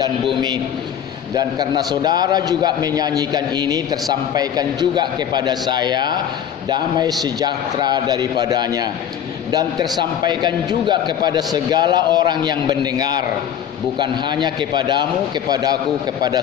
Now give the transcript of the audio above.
Dan bumi. Dan karena saudara juga menyanyikan ini, tersampaikan juga kepada saya damai sejahtera daripadanya. Dan tersampaikan juga kepada segala orang yang mendengar, bukan hanya kepadamu, kepadaku, kepada